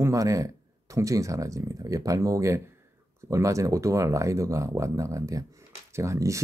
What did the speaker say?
만에 통증이 사라집니다. 이게 발목에 얼마 전에 오토바이 라이더가 왔나간데 제가 한